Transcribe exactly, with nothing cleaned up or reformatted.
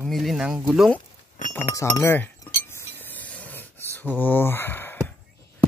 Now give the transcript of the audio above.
Bumili ng gulong pang summer. So,